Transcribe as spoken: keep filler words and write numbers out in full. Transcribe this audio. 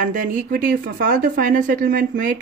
And then equity for the final settlement made.